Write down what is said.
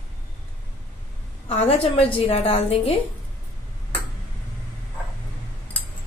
आधा चम्मच जीरा डाल देंगे।